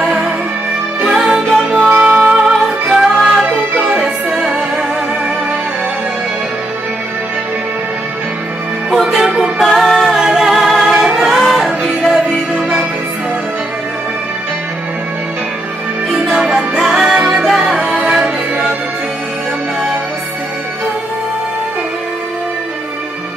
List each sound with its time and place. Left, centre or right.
0.0 s music: centre
9.3 s music: centre
9.7 s music: centre
10.0 s music: centre
16.3 s music: centre
17.0 s music: centre
17.8 s music: centre